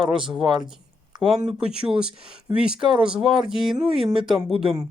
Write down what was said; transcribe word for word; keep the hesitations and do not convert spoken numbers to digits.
Росгвардії. Вам не почулось? Війська Росгвардії, ну і ми там будемо.